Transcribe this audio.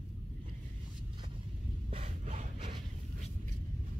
(no speech)